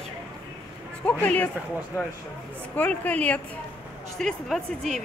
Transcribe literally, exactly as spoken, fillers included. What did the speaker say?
Сколько лет? Сколько лет? четыреста двадцать девять.